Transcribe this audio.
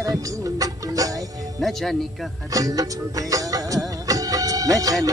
ढूंढ के लाए, न जाने कहाँ दिल खो गया, न जाने।